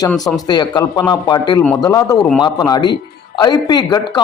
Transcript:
ಸಂಸ್ಥೆಯ ಕಲ್ಪನಾ ಪಾಟೀಲ್ ಮೊದಲಾದವರು ಮಾತನಾಡಿ, ಐಪಿ ಘಟ್ಕ.